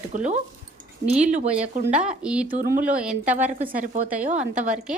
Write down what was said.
అటుకులు నీళ్లు పోయకుండా ఈ తురుములో ఎంతవరకు సరిపోతాయో అంతవరకే.